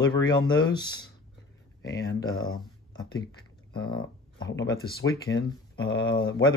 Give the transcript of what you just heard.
Delivery on those. And I think, I don't know about this weekend, weather.